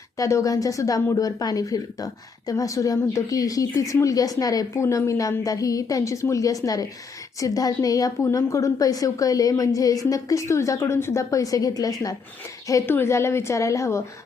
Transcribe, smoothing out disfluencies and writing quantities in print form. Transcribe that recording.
त्या दोघांच्या सुद्धा मूडवर पाणी फिरतं. तेव्हा सूर्या म्हणतो की ही तीच मुलगी असणार आहे, पूनम इनामदार ही त्यांचीच मुलगी असणार आहे. सिद्धार्थने या पूनमकडून पैसे उकळले म्हणजेच नक्कीच तुळजाकडून सुद्धा पैसे घेतले असणार. हे तुळजाला विचारायला हवं.